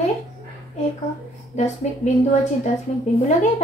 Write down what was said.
1। ଦଶମିକ ବିନ୍ଦୁ ଅଛି, ଦଶମିକ ବିନ୍ଦୁ ଲଗେଇବା।